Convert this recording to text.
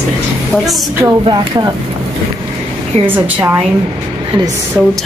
Let's go back up. Here's a chime. That is so